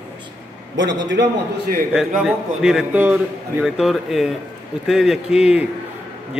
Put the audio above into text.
Bueno, continuamos entonces. Continuamos con director, usted de aquí.